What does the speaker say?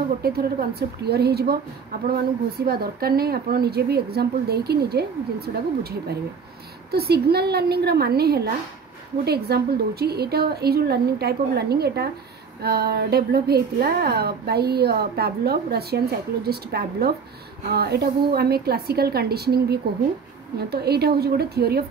ଗୋଟେ ଥରରେ concept clear ହେଇଯିବ, ଆପଣମାନଙ୍କୁ ଘୋଷିବା ଦରକାର ନାହିଁ। ଆପଣ ନିଜେ ବି ଏକ୍ଜାମ୍ପଲ୍ ଦେଇକି ନିଜେ ଜିନିଷଟାକୁ ବୁଝେଇ ପାରିବେ। ତ ସିଗ୍ନାଲ ଲର୍ଣ୍ଣିଂର ମାନେ ହେଲା, ଗୋଟେ ଏକ୍ଜାମ୍ପଲ୍ ଦେଉଛି। ଏଇଟା ଏଇ ଯେଉଁ learning, type of learning, ଏଇଟା ଡେଭଲପ୍ ହେଇଥିଲା ବାଇ ପାଭଲଭ, ରସିଆନ୍ ସାଇକୋଲୋଜିଷ୍ଟ ପାଭଲଭ। ଏଟାକୁ ଆମେ କ୍ଲାସିକାଲ କଣ୍ଡିସନିଂ ବି କହୁ। ତ ଏଇଟା ହେଉଛି ଗୋଟେ ଥିଓରି ଅଫ୍।